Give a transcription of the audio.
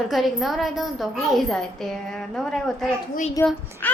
ઘડીક નવરાઈ દઉં ને તો હુઈ જાય, તે નવરાયો તરત હુઈ ગયો.